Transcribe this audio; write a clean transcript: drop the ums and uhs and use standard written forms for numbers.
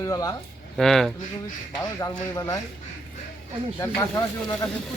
হ্যাঁ। উনি খুবই ভালো ঝালমুড়ি বানায়। তার পাশাপাশি ওনার কাছে।